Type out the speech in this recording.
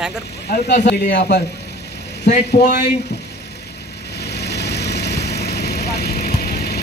हल्का सा यहाँ पर सेट पॉइंट।